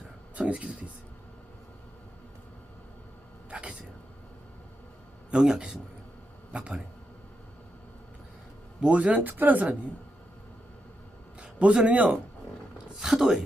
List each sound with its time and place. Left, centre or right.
0.3 s speech: right
3.5 s a sound: right
5.3 s speech: centre
8.8 s a woman's voice: right
11.3 s speech: right
13.0 s speech: centre